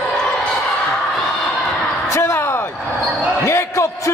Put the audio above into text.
Trzymaj! Nie kop!